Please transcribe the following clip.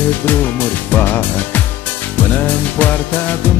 Drumuri fac până în poarta.